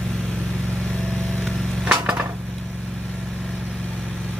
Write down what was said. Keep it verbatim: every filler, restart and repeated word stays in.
(no speech)